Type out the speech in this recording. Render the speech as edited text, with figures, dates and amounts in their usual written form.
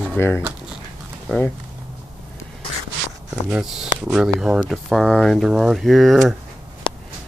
Variant. Okay, and that's really hard to find around here.